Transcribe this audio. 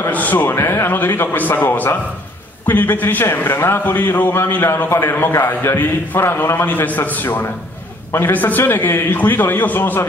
Persone hanno aderito a questa cosa, quindi il 20 dicembre a Napoli, Roma, Milano, Palermo, Cagliari faranno una manifestazione. Manifestazione che il cui titolo è Io sono Saverio.